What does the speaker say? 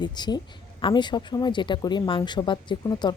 দিচ্ছি। আমি সবসময় যেটা করি, মাংস বা যে কোনো তরকারি।